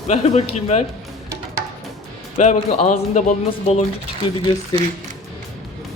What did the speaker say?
Ver bakayım ver. Ver bakayım ağzında balı nasıl baloncuk çıkıyor bir göstereyim.